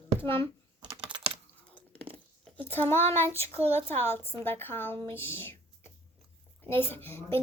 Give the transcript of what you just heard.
Tamam. Tamamen çikolata altında kalmış. Neyse. Ben